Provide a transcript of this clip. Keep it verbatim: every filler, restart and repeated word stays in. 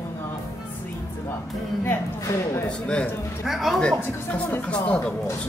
なスイーツがね。そうですね。あ、で、カスタカスタードも。